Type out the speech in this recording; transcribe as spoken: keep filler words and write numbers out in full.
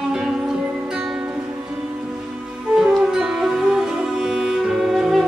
(no speech)